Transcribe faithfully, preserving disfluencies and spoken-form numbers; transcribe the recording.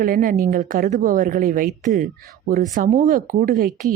என நீங்கள் கருதுபவர்களை வைத்து ஒரு சமூக கூடுகைக்கு.